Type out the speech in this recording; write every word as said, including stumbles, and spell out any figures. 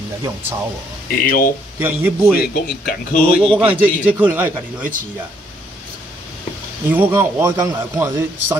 来去予抄无？会哦。对啊，伊彼尾，讲伊共科，我我感觉伊这伊这可能爱家己落去饲啦。因为我感觉我刚来看这三。